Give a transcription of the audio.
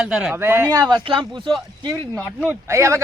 હવે કોની આ વસલામ પૂછો કેવી રીત નોટનું? અહીં હવે.